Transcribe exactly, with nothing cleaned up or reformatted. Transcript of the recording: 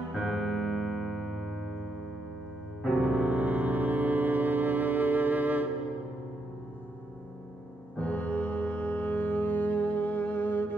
(no speech)